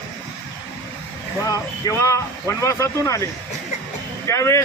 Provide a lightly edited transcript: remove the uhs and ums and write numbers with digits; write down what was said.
जेव्हा वनवासातून आले त्यावेळेस.